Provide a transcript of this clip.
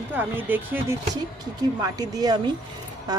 আমি দেখিয়ে দিচ্ছি কি কি মাটি দিয়ে আমি।